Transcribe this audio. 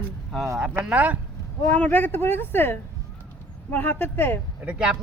হ্যাঁ, আপনার না? ও আমার ব্যাগে তো পড়ে গেছে, আমার হাতের তে। এটা কি?